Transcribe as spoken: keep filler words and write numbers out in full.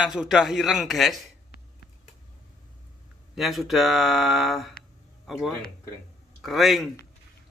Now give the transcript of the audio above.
Yang sudah ireng, guys. Yang sudah apa? Kering, kering. Kering.